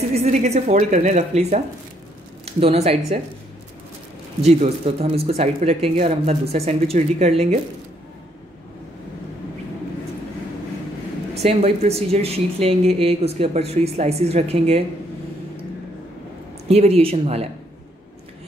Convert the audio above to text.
इसी तरीके से फोल्ड कर लें रफली सा दोनों साइड से। जी दोस्तों, तो हम इसको साइड पर रखेंगे और हम अपना दूसरा सैंडविच रेडी कर लेंगे। सेम वही प्रोसीजर, शीट लेंगे एक, उसके ऊपर 3 स्लाइसेस रखेंगे। ये वेरिएशन वाला है।